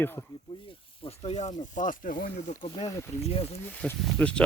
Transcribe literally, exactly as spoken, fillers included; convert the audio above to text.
І поїхав. Постоянно пасти гоню до кобили, прив'язую. Весь час.